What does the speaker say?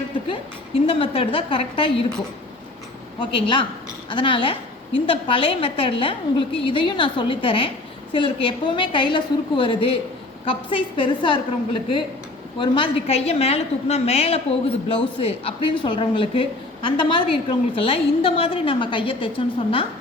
இந்த மெத்தட் தான் கரெக்டாக இருக்கும். ஓகேங்களா? அதனால் இந்த பழைய மெத்தடில் உங்களுக்கு இதையும் நான் சொல்லித்தரேன். சிலருக்கு எப்போவுமே கையில் சுருக்கு வருது, கப் சைஸ் பெருசாக இருக்கிறவங்களுக்கு, ஒரு மாதிரி கையை மேலே தூக்குனா மேலே போகுது ப்ளவுஸு அப்படின்னு சொல்கிறவங்களுக்கு, அந்த மாதிரி இருக்கிறவங்களுக்கெல்லாம் இந்த மாதிரி நம்ம கையை தைச்சோன்னு சொன்னால்.